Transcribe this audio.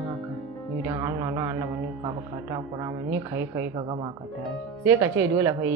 Haka. Ni dan Allah don Annabi, ni ka buƙata kura min, ni kayi kayi ka gama ka tashi. Sai ka ce dole fa.